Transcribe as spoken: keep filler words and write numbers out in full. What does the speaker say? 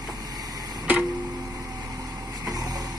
(no speech)